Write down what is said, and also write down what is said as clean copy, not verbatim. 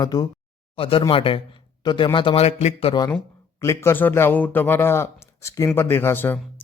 હતું અધર માટે, તો તેમાં તમારે ક્લિક કરવાનું. ક્લિક કરશો એટલે આવું તમારા સ્ક્રીન પર દેખાશે.